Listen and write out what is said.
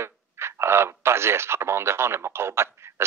بعضی از فرماندهان مقاومت.